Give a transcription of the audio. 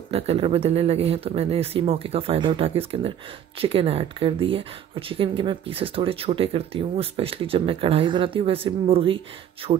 अपना कलर बदलने लगे हैं तो मैंने इसी मौके का फ़ायदा उठा के इसके अंदर चिकन ऐड कर दी है। और चिकन के मैं पीसेस थोड़े छोटे करती हूँ, स्पेशली जब मैं कढ़ाई बनाती हूँ। वैसे भी मुर्गी छोटी।